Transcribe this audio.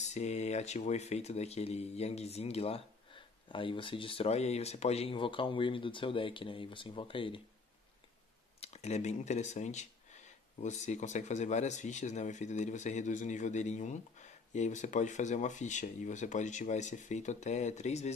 Você ativa o efeito daquele Yang Zing lá, aí você destrói e aí você pode invocar um Wyrm do seu deck, né? E você invoca ele. Ele é bem interessante. Você consegue fazer várias fichas, né? O efeito dele, você reduz o nível dele em 1, e aí você pode fazer uma ficha. E você pode ativar esse efeito até 3 vezes.